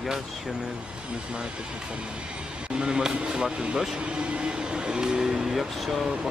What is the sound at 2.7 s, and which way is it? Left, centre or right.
Speech, centre.